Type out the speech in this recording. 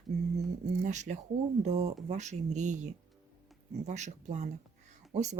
На шляху до вашої мрії, у ваших планах. Ось.